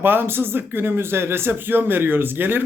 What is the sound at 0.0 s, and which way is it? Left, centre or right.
Speech, right.